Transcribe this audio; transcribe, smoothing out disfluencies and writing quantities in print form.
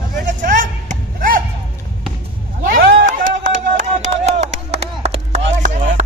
बात यो है।